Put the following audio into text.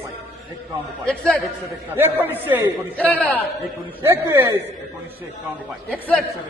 51 रुपये. 61. 61. 1900. 1900. 21. 1951 रुपये. 61.